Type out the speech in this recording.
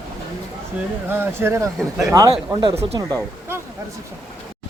ശരി, ആ ശരിടാ. നാളെ ഉണ്ട്, റിസപ്ഷൻ ഉണ്ടാവും. റിസപ്ഷൻ.